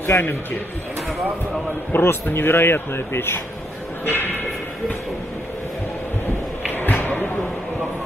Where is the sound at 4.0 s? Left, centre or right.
Left.